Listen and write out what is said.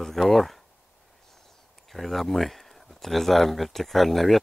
Разговор, когда мы отрезаем вертикально ветку.